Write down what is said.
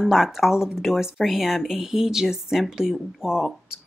Unlocked all of the doors for him, and he just simply walked.